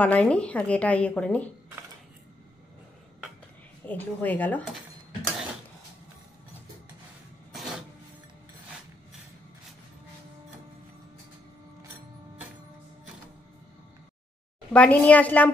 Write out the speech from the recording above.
বানাইনি, আগে এটা ইয়ে করে নি। এগুলো হয়ে গেল। বানিয়ে নিয়ে আসলাম।